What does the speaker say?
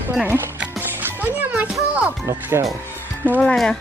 ตัวไหน ตัวเนี้ยมาชอบ นกแก้ว นกอะไรอ่ะ?